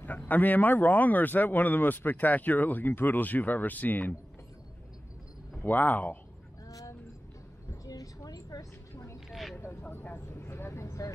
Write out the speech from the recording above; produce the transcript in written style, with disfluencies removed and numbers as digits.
I mean, am I wrong, or is that one of the most spectacular looking poodles you've ever seen? Wow. June 21st to 23rd at Hotel Cassie. So that thing started.